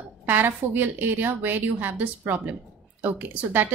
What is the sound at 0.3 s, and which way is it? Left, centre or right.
A woman's voice, right.